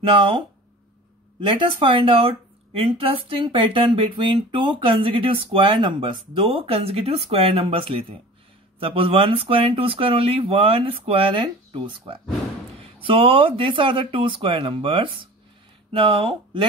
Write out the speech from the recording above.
Now let us find out interesting pattern between two consecutive square numbers. दो consecutive square numbers लेते हैं. Suppose 1 square and 2 square only, 1 square and 2 square. So these are the two square numbers. Now let